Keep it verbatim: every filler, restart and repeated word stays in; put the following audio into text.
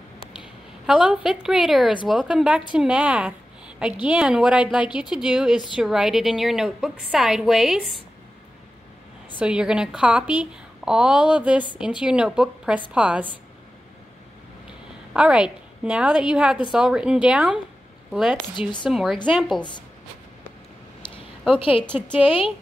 Hello, fifth graders. Welcome back to math. Again, what I'd like you to do is to write it in your notebook sideways. So you're gonna copy all of this into your notebook, press pause. All right, now that you have this all written down, let's do some more examples. Okay, today